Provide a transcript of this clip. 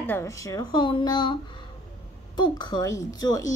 的时候呢，不可以做。